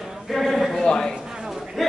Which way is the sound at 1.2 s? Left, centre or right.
Centre.